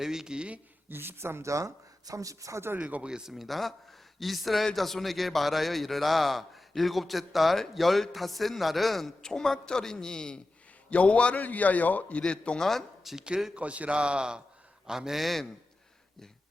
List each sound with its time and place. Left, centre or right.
0.0 s speech: centre
0.9 s speech: right
2.7 s speech: right
3.3 s a man's voice: centre
10.8 s a man's voice: left
12.2 s a man's voice: left
12.5 s speech: centre
13.1 s a man's voice: centre